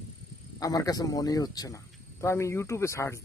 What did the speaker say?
আমার কাছে মনেই হচ্ছে না। তো আমি ইউটিউবে সার্চ।